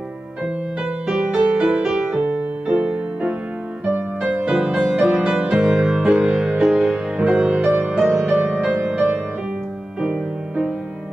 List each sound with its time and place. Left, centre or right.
1.0 s music: centre
4.5 s music: centre